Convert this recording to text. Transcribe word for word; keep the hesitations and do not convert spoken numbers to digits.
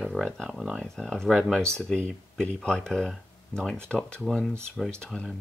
I've read that one either. I've read most of the Billie Piper Ninth Doctor ones, Rose Tyler.